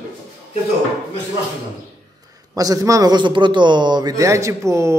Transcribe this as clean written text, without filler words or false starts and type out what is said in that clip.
Και αυτό, μες στη βάση ήταν. Μα σε θυμάμαι εγώ στο πρώτο βιντεάκι που.